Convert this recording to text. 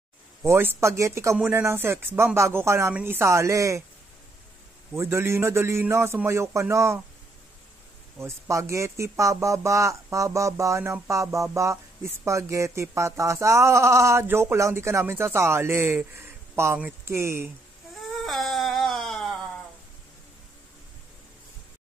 Hoy, spaghetti ka muna ng sex bomb bago ka namin isali. Hoy, dali na, dali na, sumayaw ka na. O, spaghetti pababa, pababa ng pababa, spaghetti pataas. Ah, joke lang, di ka namin sasali. Pangit ka eh.